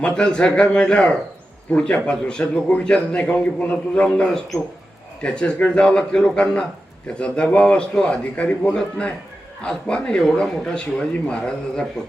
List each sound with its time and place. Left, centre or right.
0.0 s a man's voice: centre